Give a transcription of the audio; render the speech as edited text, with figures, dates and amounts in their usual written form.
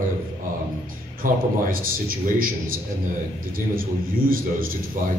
of compromised situations, and the demons will use those to divide.